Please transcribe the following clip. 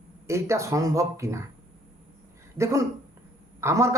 এইটা সম্ভব কিনা? দেখুন, আমার।